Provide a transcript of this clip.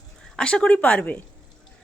আশা করি পারবে।